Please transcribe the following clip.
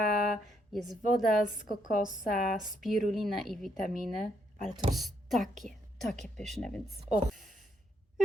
Jest woda z kokosa, spirulina i witaminy. Ale to jest takie, takie pyszne, więc och.